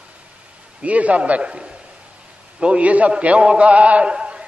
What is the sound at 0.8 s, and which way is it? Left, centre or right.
Speech, right.